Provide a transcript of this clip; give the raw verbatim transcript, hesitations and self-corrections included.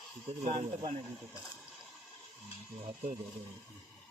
शांत तिथेच बरोबर. पाण्यात येतो का? ते वाहतोय तो बरोबर.